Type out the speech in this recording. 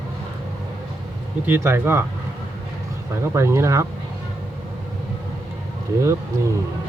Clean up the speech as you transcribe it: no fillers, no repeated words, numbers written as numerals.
วิธีใส่ก็ ใส่เข้าไปอย่างนี้นะครับ จึ๊บนี่